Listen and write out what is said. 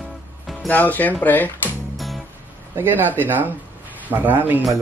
Now, syempre, lagyan natin ng maraming